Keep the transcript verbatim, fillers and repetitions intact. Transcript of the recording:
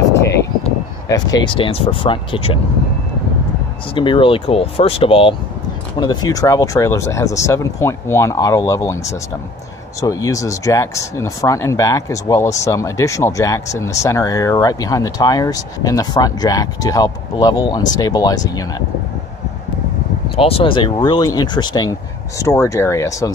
F K. F K stands for front kitchen. This is gonna be really cool. First of all, one of the few travel trailers that has a seven point one auto leveling system. So it uses jacks in the front and back, as well as some additional jacks in the center area right behind the tires and the front jack to help level and stabilize the unit. Also has a really interesting storage area. So